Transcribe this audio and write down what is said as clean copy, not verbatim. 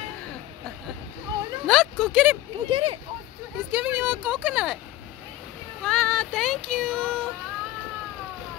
Look, go get it. Go get it. He's giving you a coconut. Wow, thank you.